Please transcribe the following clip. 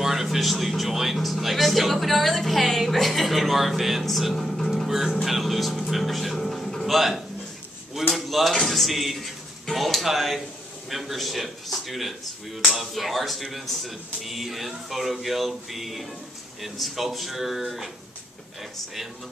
Aren't officially joined, like still Even people who don't really pay. But go to our events, and we're kind of loose with membership. But we would love to see multi-membership students. We would love for our students to be in Photo Guild, be in sculpture and XM.